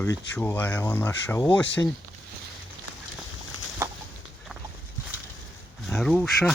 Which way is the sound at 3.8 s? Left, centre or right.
Centre.